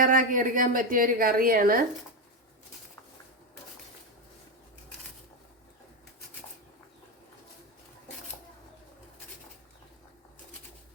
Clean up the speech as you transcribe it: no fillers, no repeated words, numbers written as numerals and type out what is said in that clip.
തയ്യാറാക്കി എടുക്കാൻ പറ്റിയ ഒരു കറിയാണ്.